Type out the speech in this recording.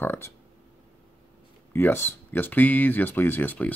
Cards. Yes. Yes, please. Yes, please. Yes, please.